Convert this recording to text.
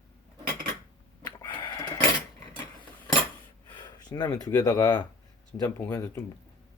신라면 두 개다가 진짬뽕 해서 좀.